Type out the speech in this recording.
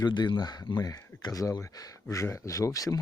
Людина, ми казали, вже зовсім.